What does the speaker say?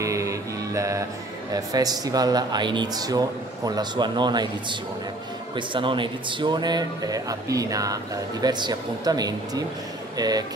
Il festival ha inizio con la sua nona edizione. Questa nona edizione abbina diversi appuntamenti che